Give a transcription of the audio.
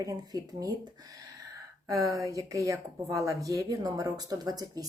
Fit Meet, який я купувала в Єві, номерок 128.